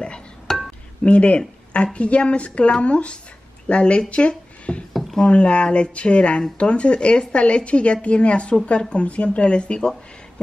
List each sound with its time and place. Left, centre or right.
0.5 s clink: centre
1.0 s a woman's voice: left
4.1 s a sound: left
5.2 s speech: left